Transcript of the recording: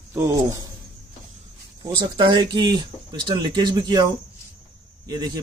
तो हो सकता है कि पिस्टन लीकेज भी किया हो। ये देखिए।